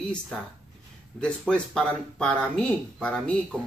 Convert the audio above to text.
Vista. Después, para mí, como